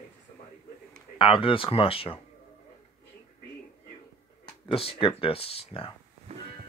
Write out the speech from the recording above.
After this commercial. Just skip this now.